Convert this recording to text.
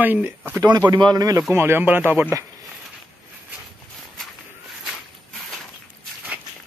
ඉන්නේ. අපිට ඕනේ පොඩි මාළු නෙමෙයි ලොකු මාළු. යම් බලන්න තව පොඩ්ඩක්.